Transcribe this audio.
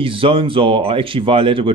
These zones are actually violated. We've got